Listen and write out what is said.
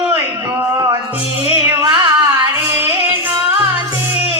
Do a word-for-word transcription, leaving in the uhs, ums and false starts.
Go દિવાળીનો.